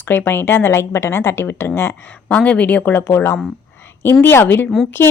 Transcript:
Subscribe பண்ணிவிட்டு அந்த like பட்டனை தட்டி விட்டுருங்க. வாங்க வீடியோக்குள்ளே போகலாம். இந்தியாவில் முக்கிய